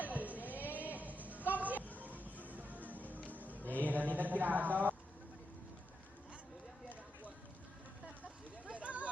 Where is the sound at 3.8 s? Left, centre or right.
Right.